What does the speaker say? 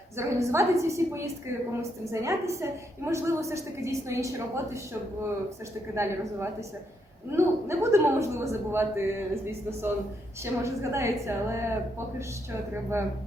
Зорганізувати ці всі поїздки, комусь цим зайнятися і, можливо, все ж таки дійсно інші роботи, щоб все ж таки далі розвиватися. Ну, не будемо, можливо, забувати, звісно, сон, ще може згадається, але поки що треба.